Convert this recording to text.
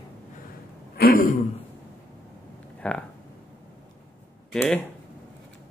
Ya. Oke.